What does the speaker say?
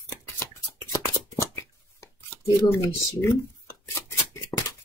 Jego myśli.